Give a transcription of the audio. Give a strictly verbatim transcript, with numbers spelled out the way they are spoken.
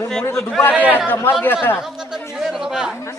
मुड़ी तो डुबा गया था, मर गया था।